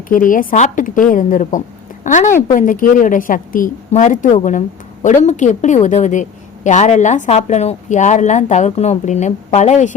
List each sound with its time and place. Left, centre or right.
0.1 s a woman's voice: left